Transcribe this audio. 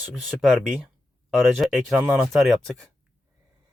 Super B. Araca ekranlı anahtar yaptık.